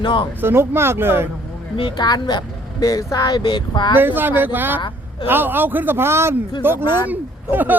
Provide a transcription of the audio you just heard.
น้อง สนุกมากเลย มีการแบบเบรกซ้ายเบรกขวา เบรกซ้ายเบรกขวา เอาขึ้นสะพาน ขึ้นสะพาน ตกหลุม ตกหลุม